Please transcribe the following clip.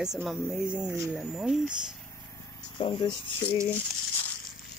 Some amazing lemons from this tree.